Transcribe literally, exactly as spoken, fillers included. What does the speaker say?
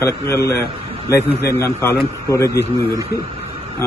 Collector గారి licence లేని కానీ సాల్వెంట్ స్టోరేజ్ చేసిందని తెలిసి.